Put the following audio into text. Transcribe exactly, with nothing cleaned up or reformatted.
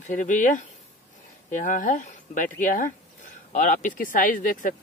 फिर भी ये यहाँ है, बैठ गया है। और आप इसकी साइज देख सकते।